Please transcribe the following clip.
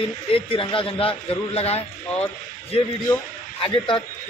एक तिरंगा झंडा जरूर लगाएं और ये वीडियो आगे तक।